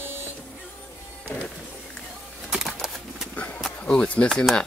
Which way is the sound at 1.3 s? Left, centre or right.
Left.